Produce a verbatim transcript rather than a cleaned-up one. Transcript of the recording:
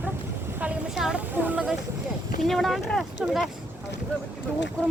കളിക്കും. പക്ഷെ അവിടെ പൂളിലെ ഗൈസ്. പിന്നെ ഇവിടെ നല്ല റെസ്റ്റോറൻറ്റ് ഗൈസ്.